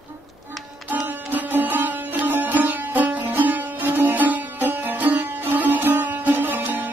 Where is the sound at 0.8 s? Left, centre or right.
Right.